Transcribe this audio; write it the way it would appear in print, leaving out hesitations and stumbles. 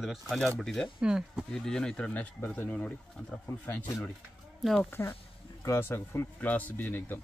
ಖಾಲಿ ಆಗ್ಬಿಟ್ಟಿದೆ. ಈ ಡಿಸೈನ್ ಈ ಥರ ನೆಕ್ಸ್ಟ್ ಬರುತ್ತೆ ನೀವು ನೋಡಿ, ಒಂಥರ ಫುಲ್ ಫ್ಯಾನ್ಸಿ ನೋಡಿ. ಕ್ಲಾಸ್ ಆಗಿ full class design ಎಕ್ದಮ್.